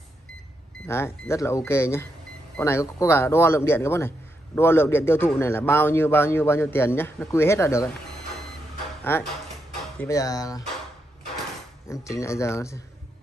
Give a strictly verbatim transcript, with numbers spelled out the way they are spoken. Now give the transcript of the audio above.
Đấy, rất là ok nhá. Con này có, có cả đo lượng điện các bác này. Đo lượng điện tiêu thụ này là bao nhiêu bao nhiêu bao nhiêu tiền nhá, nó quy hết là được rồi. Đấy. Thì bây giờ em chỉnh lại giờ.